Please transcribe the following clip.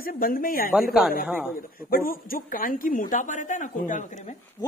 से बंद में ही आए, बंद कान है, हाँ। बट वो जो कान की मोटापा रहता है ना कोटा बकरे में, वो।